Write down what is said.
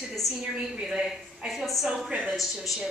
To the senior meet relay, I feel so privileged to have shared.